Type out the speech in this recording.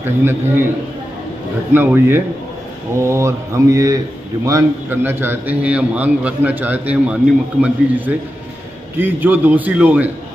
कहीं ना कहीं घटना हुई है और हम ये डिमांड करना चाहते हैं या मांग रखना चाहते हैं माननीय मुख्यमंत्री जी से कि जो दोषी लोग हैं।